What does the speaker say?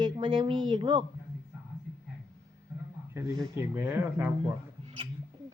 กมันยังมีอีกลูก แค่นี้ก็เก่งแล้ว3 ขวบ